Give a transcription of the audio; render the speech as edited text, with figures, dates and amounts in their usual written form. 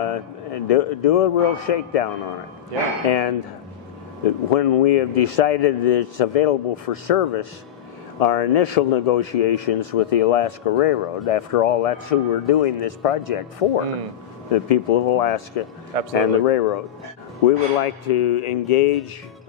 Do a real shakedown on it. Yeah. And when we have decided that it's available for service, our initial negotiations with the Alaska Railroad, after all, that's who we're doing this project for, the people of Alaska. Absolutely. And the railroad. We would like to engage